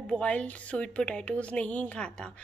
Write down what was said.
Boiled sweet potatoes नहीं खाता।